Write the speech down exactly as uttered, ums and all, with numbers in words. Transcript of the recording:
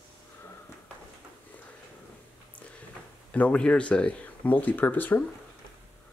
And over here is a multi-purpose room.